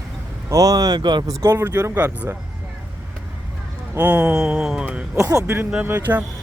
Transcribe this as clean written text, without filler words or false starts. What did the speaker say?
Ay qarpız, qol vur görüm qarpıza. Oy, o birindən möhkəm.